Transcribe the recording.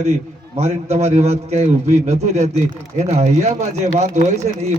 મારી તમારી વાત ક્યાંય ઊભી નથી રહેતી. એના હૈયામાં જે વાત હોય છે ને એ.